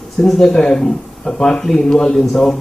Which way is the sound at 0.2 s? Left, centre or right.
Centre.